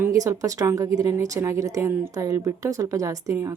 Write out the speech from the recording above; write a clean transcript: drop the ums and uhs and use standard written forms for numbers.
ನಮಗೆ ಸ್ವಲ್ಪ ಸ್ಟ್ರಾಂಗ್ ಆಗಿದ್ರೇ ಚೆನ್ನಾಗಿರುತ್ತೆ ಅಂತ ಹೇಳ್ಬಿಟ್ಟು ಸ್ವಲ್ಪ ಜಾಸ್ತಿನೇ.